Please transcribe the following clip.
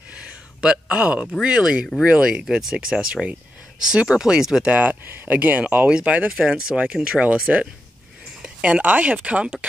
But oh, really, really good success rate. Super pleased with that. Again, always by the fence so I can trellis it. And I have